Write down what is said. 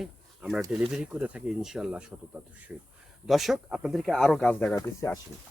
আমরা ডেলিভারি করে থাকি ইনশাআল্লাহ সততার সহিত। দর্শক, আপনাদেরকে আরও গাছ দেখাতেছি, আসেন।